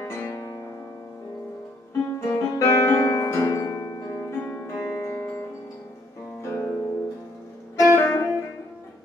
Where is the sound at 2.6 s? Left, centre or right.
Left.